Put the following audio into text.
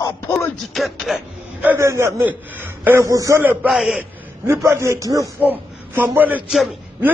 Apology kɛkɛ ɛdeɛ Nyame ɛyɛ fosɔ na ɛbaeɛ. Nipa deɛ ɛtumi fom fa mbɔ ne kyɛ me.